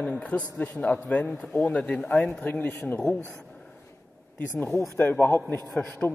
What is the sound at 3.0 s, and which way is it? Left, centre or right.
Speech, centre.